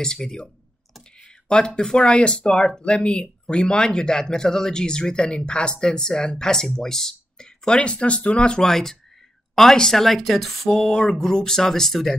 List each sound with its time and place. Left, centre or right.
0.0 s speech: centre
1.2 s a sound: left
1.8 s speech: left
8.5 s speech: centre